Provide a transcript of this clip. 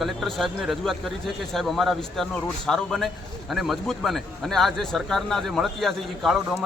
Collector સાહેબને રજૂઆત કરી છે કે સાહેબ, અમારા વિસ્તારનો રોડ સારો બને અને મજબૂત બને અને આ જે સરકારના જે મળતિયા છે એ કાળો ડોમર.